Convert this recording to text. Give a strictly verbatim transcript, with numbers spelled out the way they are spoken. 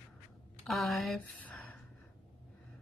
I've